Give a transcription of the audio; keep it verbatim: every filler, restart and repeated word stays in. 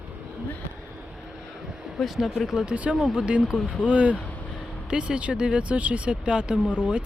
Ось, наприклад, у цьому будинку в тисяча дев'ятсот шістдесят п'ятому році.